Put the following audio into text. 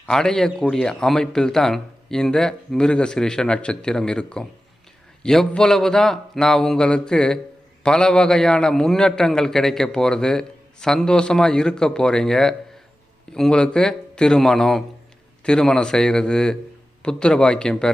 அடையக்கூடிய அமைப்பில்தான் இந்த மிருகசிரீஷ நட்சத்திரம் இருக்கும். எவ்வளவு தான் நான் உங்களுக்கு பல வகையான முன்னேற்றங்கள் கிடைக்க போகிறது, சந்தோஷமாக இருக்க போகிறீங்க. உங்களுக்கு திருமணம் செய்கிறது, புத்திர பாக்கியம் பெற.